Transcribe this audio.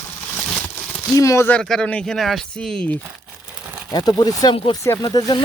কি মজার কারণে এখানে আসছি, এত পরিশ্রম করছি আপনাদের জন্য।